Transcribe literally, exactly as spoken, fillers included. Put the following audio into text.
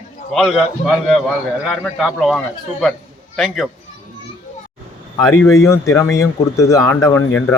வாழ்க வாழ்க வாழ்க. எல்லாருமே டாப்பில் வாங்க. Super, thank you. அறிவையும் திறமையும் கொடுத்தது ஆண்டவன் என்றால்.